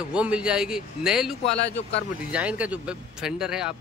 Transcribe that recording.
वो मिल जाएगी। नए लुक वाला जो कर्व डिजाइन का जो फेंडर है।